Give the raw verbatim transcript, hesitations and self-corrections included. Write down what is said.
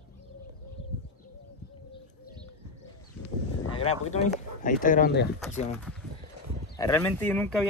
Graba un poquito, ahí está grabando ya. Así vamos. Realmente yo nunca había